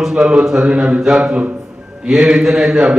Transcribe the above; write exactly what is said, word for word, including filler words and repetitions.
స్కూల్స్లలో చదివిన విద్యార్థులు ఏ విద్యనైతే.